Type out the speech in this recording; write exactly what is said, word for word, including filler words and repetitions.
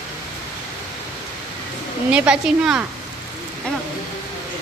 Nè bà chị nó à? Em.